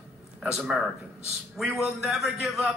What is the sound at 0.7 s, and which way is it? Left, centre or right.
Speech, centre.